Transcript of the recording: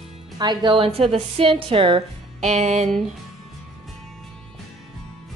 I go into the center and